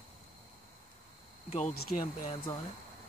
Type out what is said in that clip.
Gold's Gym bands on it.